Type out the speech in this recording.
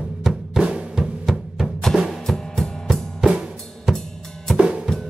(no speech)